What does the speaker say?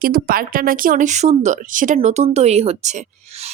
কিন্তু পার্কটা নাকি অনেক সুন্দর, সেটা নতুন তৈরি হচ্ছে।